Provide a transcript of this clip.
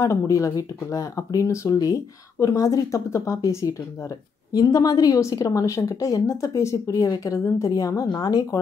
முடியல வீட்டுக்குள்ளே அப்படின்னு சொல்லி ஒரு மாதிரி தப்பு தப்பாக பேசிக்கிட்டு இருந்தார். இந்த மாதிரி யோசிக்கிற மனுஷங்கிட்ட என்னத்தை பேசி புரிய வைக்கிறதுன்னு தெரியாமல் நானே.